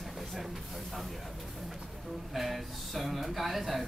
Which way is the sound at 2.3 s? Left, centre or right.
Centre.